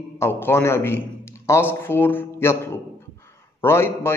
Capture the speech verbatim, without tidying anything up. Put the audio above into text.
أو قانع بيه. Ask for يطلب. Right by.